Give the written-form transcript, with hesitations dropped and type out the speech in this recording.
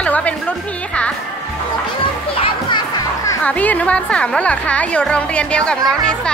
หรือว่าเป็นรุ่นพี่คะ พี่อนุบาล3ค่ะ พี่อยู่อนุบาล3แล้วเหรอคะ อยู่โรงเรียนเดียวกับน้องดีไซ